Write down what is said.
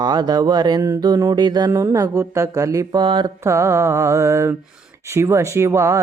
ಆದವರೆಂದು ನುಡಿದನು ನಗುತ ಕಲಿಪಾರ್ಥ. ಶಿವ ಶಿವ.